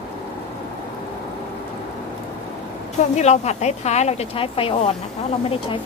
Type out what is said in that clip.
ช่วงที่เราผัดท้ายๆเราจะใช้ไฟอ่อนนะคะ เราไม่ได้ใช้